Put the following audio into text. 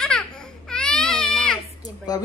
महीना है इसके। तो अभी।